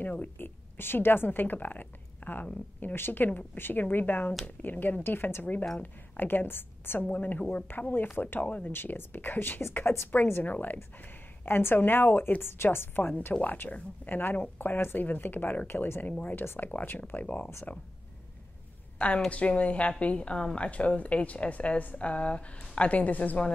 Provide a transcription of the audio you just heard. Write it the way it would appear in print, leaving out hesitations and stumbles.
She doesn't think about it. She can rebound, get a defensive rebound against some women who are probably a foot taller than she is because she's got springs in her legs. And so now it's just fun to watch her. And I don't quite honestly even think about her Achilles anymore. I just like watching her play ball. So I'm extremely happy. I chose HSS. I think this is one